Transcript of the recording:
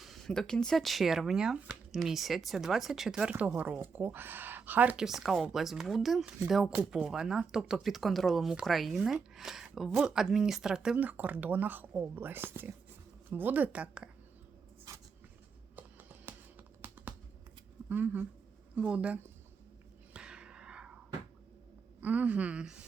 До кінця червня місяця 24-го року Харківська область буде деокупована, тобто під контролем України, в адміністративних кордонах області. Буде таке? Угу. Буде. Угу.